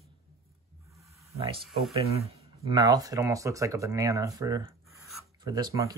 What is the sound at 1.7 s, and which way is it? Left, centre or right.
Speech, centre.